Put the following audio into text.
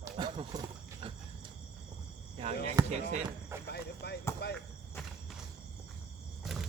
ยังเช็คเส้น ไปไปไปไป